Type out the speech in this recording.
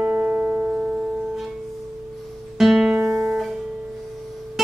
(no speech)